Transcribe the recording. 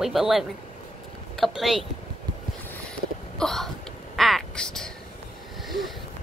Wave 11. Complete. Oh, axed.